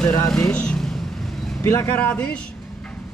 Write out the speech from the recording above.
Radish. Pilaka radish?